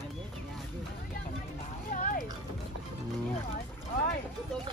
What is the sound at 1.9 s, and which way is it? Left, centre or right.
Music, left.